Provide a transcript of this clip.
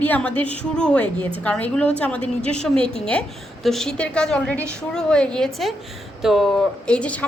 আমাদের শুরু হয়ে গিয়েছে, কারণ এগুলো হচ্ছে আমাদের নিজস্ব মেকিংয়ে। তো শীতের কাজ অলরেডি শুরু হয়ে গিয়েছে। তো এই যে।